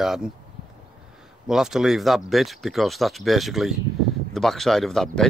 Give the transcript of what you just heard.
Garden. We'll have to leave that bit because that's basically the backside of that bed.